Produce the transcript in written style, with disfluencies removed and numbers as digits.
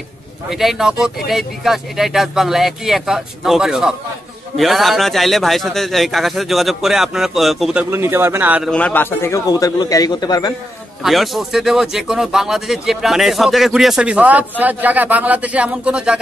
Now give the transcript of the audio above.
এটাই নগদ, এটাই বিকাশ, এটাই ডাচ বাংলা, একই এক নম্বর সব। ভিউয়ার্স, আপনারা চাইলে ভাইয়ের সাথে, কাকার সাথে যোগাযোগ করে আপনারা কবুতরগুলো নিতে পারবেন, আর ওনার বাসা থেকেও কবুতরগুলো ক্যারি করতে পারবেন। ভিউয়ার্স, পৌঁছে দেবো যে কোনো বাংলাদেশের যে প্রান্তে, মানে সব জায়গায় কুরিয়ার সার্ভিস আছে, সব জায়গায়, বাংলাদেশে এমন কোনো জায়গা।